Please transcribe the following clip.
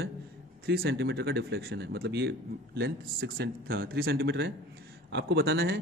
3 centimetre का deflection है, मतलब ये लेंथ 3 सेंटीमीटर है। आपको बताना है।